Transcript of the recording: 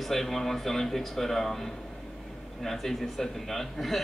Everyone wants the Olympics, but it's easier said than done.